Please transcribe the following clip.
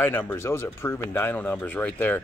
Numbers. Those are proven dyno numbers right there.